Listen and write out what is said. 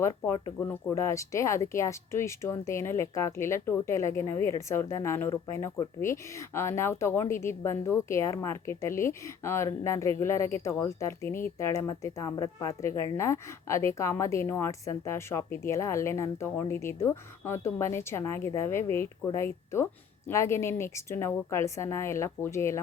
ಪಾಟ್ಗೂ ಕೂಡ ಅಷ್ಟೇ, ಅದಕ್ಕೆ ಅಷ್ಟು ಇಷ್ಟು ಅಂತ ಏನೂ ಲೆಕ್ಕ ಹಾಕಲಿಲ್ಲ. ಟೋಟಲಾಗಿ ನಾವು 2400 ರೂಪಾಯಿನ ಕೊಟ್ವಿ. ನಾವು ತೊಗೊಂಡಿದ್ದಿದ್ದು ಬಂದು KR ಮಾರ್ಕೆಟಲ್ಲಿ. ನಾನು ರೆಗ್ಯುಲರಾಗಿ ತೊಗೊಳ್ತಾ ಇರ್ತೀನಿ ಹಿತ್ತಾಳೆ ಮತ್ತು ತಾಮ್ರದ ಪಾತ್ರೆಗಳನ್ನ. ಅದೇ ಕಾಮಧೇನು ಆರ್ಟ್ಸ್ ಅಂತ ಶಾಪ್ ಇದೆಯಲ್ಲ, ಅಲ್ಲೇ ನಾನು ತೊಗೊಂಡಿದ್ದಿದ್ದು. ತುಂಬಾ ಚೆನ್ನಾಗಿದ್ದಾವೆ, ವೆಯ್ಟ್ ಕೂಡ ಇತ್ತು. ಹಾಗೆಯೇ ನೆಕ್ಸ್ಟು ನಾವು ಕಳಸನ ಎಲ್ಲ ಪೂಜೆ ಎಲ್ಲ.